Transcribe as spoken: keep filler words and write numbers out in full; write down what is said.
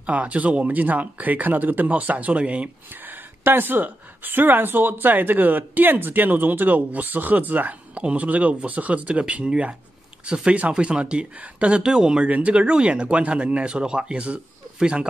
啊，就是我们经常可以看到这个灯泡闪烁的原因。但是虽然说在这个电子电路中，这个五十赫兹啊，我们说的这个五十赫兹这个频率啊是非常非常的低，但是对我们人这个肉眼的观察能力来说的话，也是非常高。